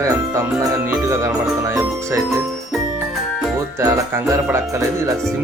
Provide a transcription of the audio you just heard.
ఎంత అందంగా నీట్గా కనబడుతున్నాయో బుక్స్ అయితే. చాలా కంగారు పడక్కర్లేదు. ఇలా.